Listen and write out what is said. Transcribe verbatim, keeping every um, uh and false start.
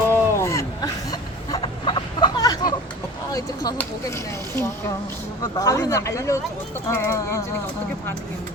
아, 이제 가서 보겠네, 오빠. 그러니까 오빠 난리 가면 났지? 알려줘. 어떻게 어, 어, 어, 어, 예준이가 어떻게 반응했는지.